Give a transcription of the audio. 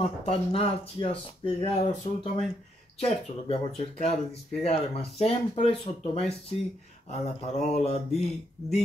Appannarci a spiegare assolutamente. Certo, dobbiamo cercare di spiegare, ma sempre sottomessi alla parola di Dio.